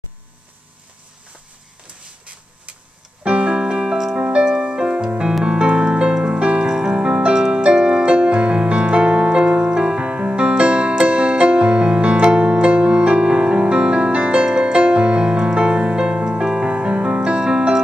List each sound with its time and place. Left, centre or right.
3.3 s keyboard: right
3.9 s keyboard: centre
4.2 s music: right
5.4 s piano: right
6.2 s music: right
6.6 s music: right
10.0 s music: right
16.6 s music: right
17.2 s music: right